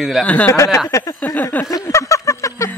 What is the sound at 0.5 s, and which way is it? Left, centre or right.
Speech, left.